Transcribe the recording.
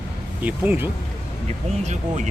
이게 뽕주? 이게 뽕주고 이게.